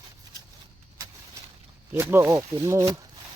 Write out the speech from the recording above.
เก็บบ่ออกเป็นหมู่